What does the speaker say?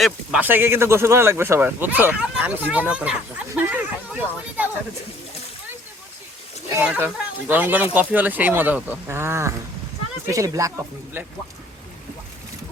বাসায় গিয়ে কিন্তু গোসল করা লাগবে সবার, বুঝছো? আমি জীবনেও করবো না। এখন একটা গরম গরম কফি হলে সেই মজা হতো। হ্যাঁ, specially black coffee. Black.